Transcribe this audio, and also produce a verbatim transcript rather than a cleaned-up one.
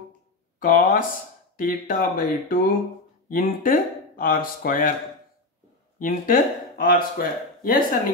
Cos theta by two into r square into r square. ஏன் sir?